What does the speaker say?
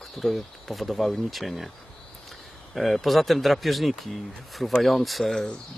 Które powodowały nicienie. Poza tym drapieżniki fruwające.